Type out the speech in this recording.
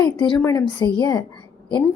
திருமணம் செய்ய என்.